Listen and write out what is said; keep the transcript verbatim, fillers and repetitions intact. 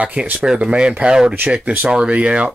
I can't spare the manpower to check this R V out.